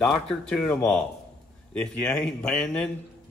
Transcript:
Dr. Tune 'em All. If you ain't banding,